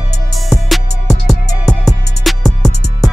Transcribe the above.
(no speech)